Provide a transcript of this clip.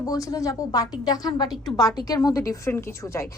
বলছিলেন যে আপু বাটিক দেখান, বাট একটু বাটিকের মধ্যে ডিফারেন্ট কিছু চাই।